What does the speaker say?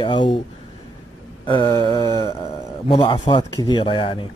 أو مضاعفات كثيرة يعني.